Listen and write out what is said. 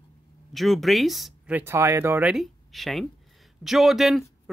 Drew Brees, retired already. Shame. Jordan.